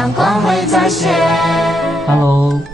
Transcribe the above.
光会再现。 Hello。